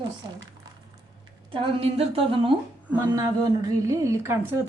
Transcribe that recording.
ತೆಳಗೆ ನಿಂದಿರ್ತದನು ಮಣ್ಣು ಅದು ನೋಡ್ರಿ, ಇಲ್ಲಿ ಇಲ್ಲಿ ಕಾಣಿಸೋ.